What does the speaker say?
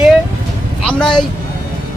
আমরা এই।